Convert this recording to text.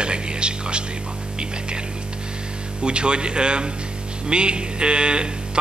Seregélyesi kastélyba mibe került. Úgyhogy mi